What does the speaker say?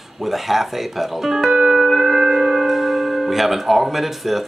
With a half A pedal. We have an augmented fifth.